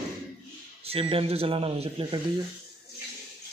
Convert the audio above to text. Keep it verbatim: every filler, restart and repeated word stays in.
Same time से चलाना वहीं से प्ले कर दीजिए।